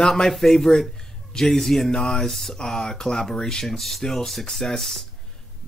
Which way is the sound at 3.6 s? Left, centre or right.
Centre.